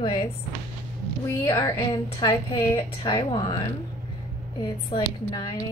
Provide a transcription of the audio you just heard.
Anyways, we are in Taipei, Taiwan. It's like 9